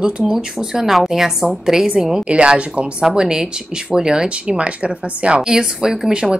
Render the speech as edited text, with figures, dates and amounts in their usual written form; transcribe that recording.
Produto multifuncional, tem ação 3 em 1, ele age como sabonete, esfoliante e máscara facial. E isso foi o que me chamou